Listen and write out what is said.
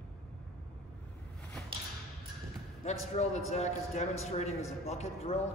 Next drill that Zach is demonstrating is a bucket drill.